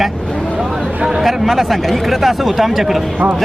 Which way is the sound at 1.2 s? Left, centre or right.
Centre.